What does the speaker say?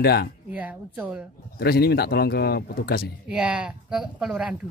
Iya, ucul. Terus ini minta tolong ke petugas nih. Iya, ke kelurahan dulu.